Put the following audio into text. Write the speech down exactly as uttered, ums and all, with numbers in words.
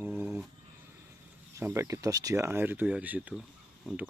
Sampai kita sedia air itu ya di situ untuk.